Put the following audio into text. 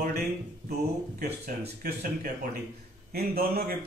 According to question, question के according इन दोनों के।